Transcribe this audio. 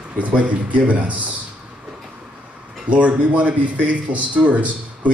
with what you've given us. Lord, we want to be faithful stewards who